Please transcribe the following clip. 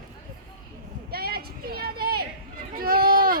야야, 집중해야 돼. 집중.